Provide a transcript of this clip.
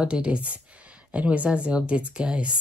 Did it. Anyways, that's the update, guys.